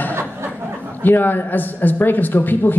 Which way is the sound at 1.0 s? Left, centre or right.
Left.